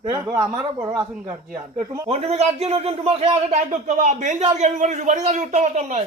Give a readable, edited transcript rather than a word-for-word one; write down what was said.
তবে আমারও বড় আছইন গার্জিয়ান। তো তোমার, তুমি গার্জিয়ান হচ্ছেন, তোমার খেয়ে আছে ডাক দেখতে বা, বেল যার আমি পরে সুপারি গাছে উঠতে পারতাম না।